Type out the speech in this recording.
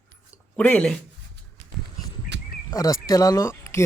कुठे गेले? रस्त्याला आलो की.